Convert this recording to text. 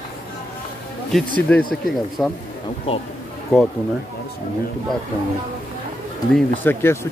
Que tecido é esse aqui, galera, sabe? É um cotton. Cotton, né? Muito bacana. Lindo. Isso aqui é